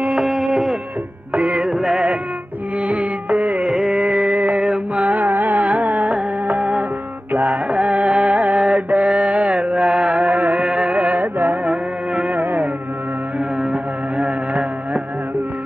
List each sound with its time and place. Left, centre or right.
0.2 s music: centre
1.3 s music: right
1.7 s music: centre
2.9 s music: right
3.7 s music: centre
4.4 s mantra: right
4.6 s carnatic music: right
6.4 s music: right
11.7 s music: right
12.4 s music: right
13.6 s music: centre